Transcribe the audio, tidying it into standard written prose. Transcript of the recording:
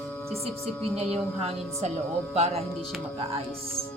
Sisipsipin niya yung hangin sa loob para hindi siya magka-ice.